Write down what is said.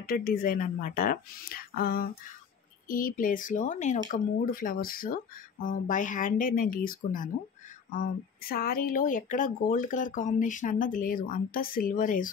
Design అనమాట. ఈ ప్లేస్లో నేను ఒక 3 ఫ్లవర్స్ బై హ్యాండే నేను గీసుకున్నాను. శారీలో ఎక్కడ gold colour combination అన్నది లేదు, అంతా సిల్వరే.